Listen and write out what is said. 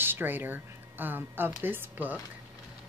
Illustrator of this book.